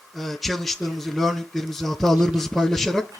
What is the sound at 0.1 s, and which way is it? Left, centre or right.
A man's voice, centre.